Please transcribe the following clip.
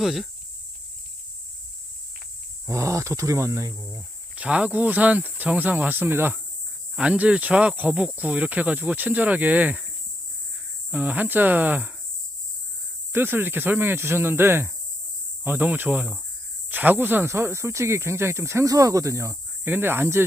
어떡하지? 와, 도토리 많네, 이거. 좌구산 정상 왔습니다. 안질좌 거북구 이렇게 해가지고 친절하게 한자 뜻을 이렇게 설명해 주셨는데 너무 좋아요. 좌구산 솔직히 굉장히 좀 생소하거든요. 근데 안질